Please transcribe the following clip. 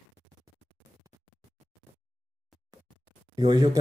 E hoje eu quero